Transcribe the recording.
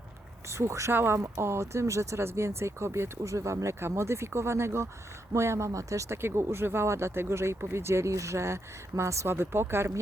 Słyszałam o tym, że coraz więcej kobiet używa mleka modyfikowanego. Moja mama też takiego używała, dlatego że jej powiedzieli, że ma słaby pokarm.